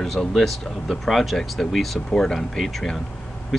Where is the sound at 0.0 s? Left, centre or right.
Centre.